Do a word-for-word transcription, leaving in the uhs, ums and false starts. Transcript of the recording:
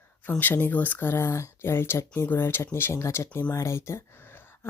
ಫಂಕ್ಷನಿಗೋಸ್ಕರ ಎಳ್ಳು ಚಟ್ನಿ, ಗುರೆಳ್ಳು ಚಟ್ನಿ, ಶೇಂಗಾ ಚಟ್ನಿ ಮಾಡಾಯ್ತು.